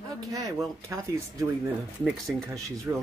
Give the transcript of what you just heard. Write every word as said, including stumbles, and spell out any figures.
Okay, well, Kathy's doing the mixing because she's real.